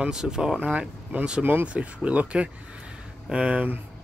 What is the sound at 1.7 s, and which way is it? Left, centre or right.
Speech, right.